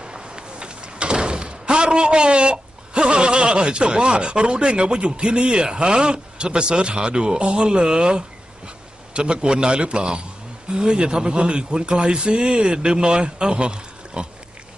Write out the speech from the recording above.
ฮารุโอะ ใช่ แต่ว่ารู้ได้ไงว่าอยู่ที่นี่อะฮะ ฉันไป search หาดู อ๋อเหรอ ฉันมากวนนายหรือเปล่า เฮ้ยอย่าทำให้คนอื่นคนไกลสิดื่มหน่อยเอ้า อ๋ออ๋อ